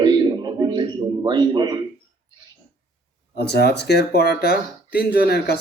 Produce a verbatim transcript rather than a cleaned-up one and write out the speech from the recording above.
আচ্ছা, আজকের পড়াটা তিনজনের কাছ।